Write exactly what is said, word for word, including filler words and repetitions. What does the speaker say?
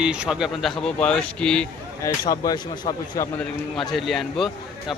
সবই আপনাদের দেখাবো, বয়স কি, সব বয়স সব কিছু আপনাদের মাঝে নিয়ে আনবো। তা।